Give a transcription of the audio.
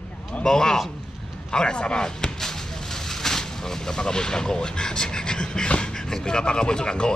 无吼，好来300。比较百个买足艰苦的，比较百个买足艰苦。